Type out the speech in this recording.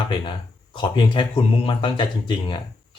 เลยนะ ขอเพียงแค่คุณมุ่งมั่นตั้งใจจริงๆอ่ะ